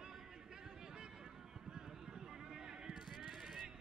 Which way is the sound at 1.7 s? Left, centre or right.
Right.